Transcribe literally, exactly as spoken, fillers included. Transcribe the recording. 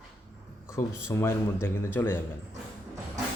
খুব সময়ের মধ্যে কিন্তু চলে যাবেন।